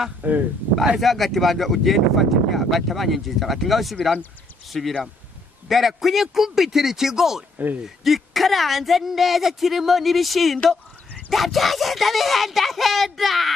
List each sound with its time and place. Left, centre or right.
0.2 s a man's voice: right
0.9 s speech: centre
7.5 s speech: right
7.8 s speech: centre